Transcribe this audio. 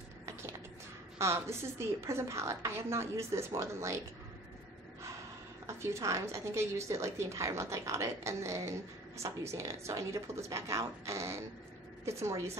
I can't. This is the Prism palette. I have not used this more than like a few times. I think I used it like the entire month I got it, and then I stopped using it. So I need to pull this back out and get some more use.